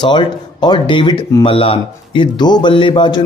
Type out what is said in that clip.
Salt और David Malan, ये दो बल्लेबाजों।